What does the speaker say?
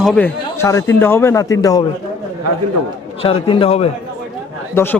হবে 3.5 হবে না 3টা হবে? 3.5 হবে। দর্শক।